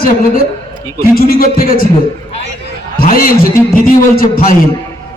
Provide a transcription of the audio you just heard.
আপনাদের কি চুরি করতে গেছিল? ফাইল। দিদি বলছে ফাইল।